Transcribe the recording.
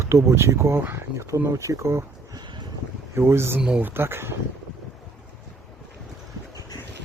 Хто б очікував, ніхто не очікував. І ось знов так.